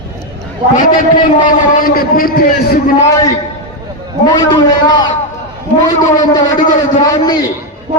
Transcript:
11వ round పూర్తి చేసుకున్నాయి. 3300 అడుగుల దూరాన్ని.